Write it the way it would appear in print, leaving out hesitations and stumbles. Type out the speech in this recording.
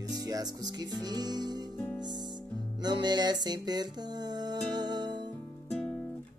E os fiascos que fiz não merecem perdão.